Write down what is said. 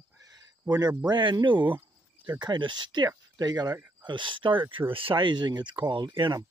When they're brand new, they're kind of stiff. They got a starch or a sizing, it's called, in them.